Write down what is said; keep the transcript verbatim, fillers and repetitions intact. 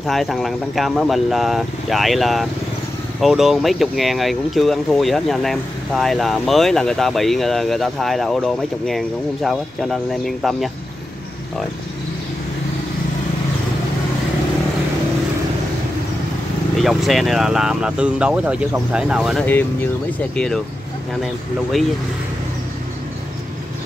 Thay thằng lằn tăng cam á mình là chạy là ô đô mấy chục ngàn này cũng chưa ăn thua gì hết nha anh em. Thay là mới là người ta bị người ta, người ta thay là ô đô mấy chục ngàn cũng không sao hết, cho nên anh em yên tâm nha. Rồi thì dòng xe này là làm là tương đối thôi chứ không thể nào mà nó êm như mấy xe kia được nha anh em lưu ý.